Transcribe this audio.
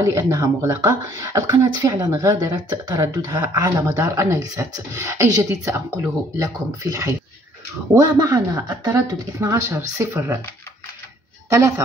لأنها مغلقة. القناة فعلا غادرت ترددها على مدار النايلسات. أي جديد سأنقله لكم في الحين. ومعنا التردد 12.0. 3.